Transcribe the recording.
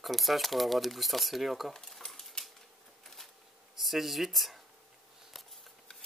Comme ça, je pourrais avoir des boosters scellés encore. C18.